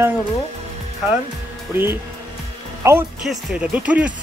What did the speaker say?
방향으로 간 우리 아웃캐스트, 노토리우스.